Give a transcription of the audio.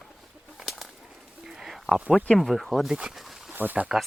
А потім виходить отака.